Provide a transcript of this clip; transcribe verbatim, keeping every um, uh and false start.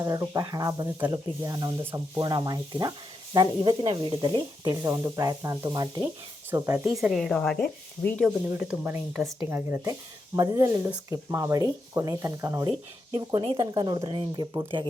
ಸಾವಿರ ರೂಪಾಯಿ ಹಣ ಬಂದು ತಲುಪಿದೆಯಾ ಅನ್ನೋ ಒಂದು ಸಂಪೂರ್ಣ ಮಾಹಿತಿನ ನಾನು ಇವತ್ತಿನ ವೀಡಿಯೋದಲ್ಲಿ ತಿಳಿಸೋ ಒಂದು ಪ್ರಯತ್ನ ಅಂತೂ ಮಾಡ್ತೀನಿ. ಸೊ ಪ್ರತಿ ಸರಿ ಹೇಳೋ ಹಾಗೆ ವಿಡಿಯೋ ಬಂದುಬಿಟ್ಟು ತುಂಬಾ ಇಂಟ್ರೆಸ್ಟಿಂಗ್ ಆಗಿರುತ್ತೆ. ಮಧ್ಯದಲ್ಲೆಲ್ಲೂ ಸ್ಕಿಪ್ ಮಾಡಬೇಡಿ, ಕೊನೆ ತನಕ ನೋಡಿ. ನೀವು ಕೊನೆ ತನಕ ನೋಡಿದ್ರೆ ನಿಮಗೆ ಪೂರ್ತಿಯಾಗಿ.